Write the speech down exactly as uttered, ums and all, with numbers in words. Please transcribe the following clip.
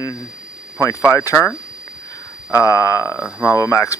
point five turn. Uh, Mambo Max.